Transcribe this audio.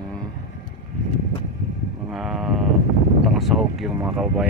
Mga pangsahog yung mga kababayan.